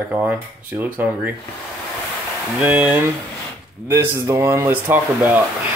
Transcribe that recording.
Back on. She looks hungry. Then this is the one let's talk about.